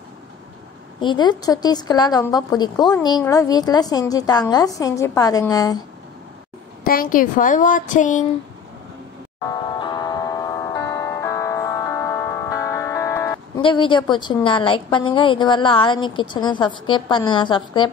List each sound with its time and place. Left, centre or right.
1.0 s a woman's voice: centre
6.8 s a woman's voice: left
9.5 s music: centre